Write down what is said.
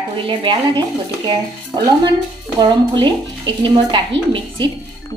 কৰিলে বেয়া লাগে, গতিকে অলপমান গৰম হ'লেই এইখিনি মই কাঢ়ি মিক্সিত।